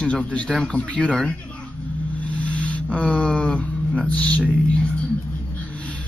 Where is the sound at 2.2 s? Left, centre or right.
Centre.